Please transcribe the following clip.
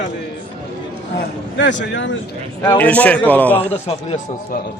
Nəysə, yəni Erkək balalı. Bağda saxlayasan sağ.